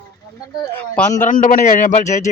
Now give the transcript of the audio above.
12 മണി കഴിയുമ്പോൾ ചേച്ചി.